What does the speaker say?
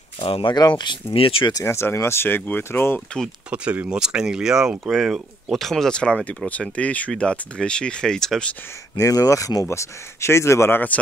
მაგრამ მიეჩვიეთ წინასწარ იმას, შეეგუეთ, რომ თუ ფოთლები მოწყენილია, უკვე 99% 7-10 დღეში ხე იწყებს ნელ-ნელა ხმობას. შეიძლება რაღაცა.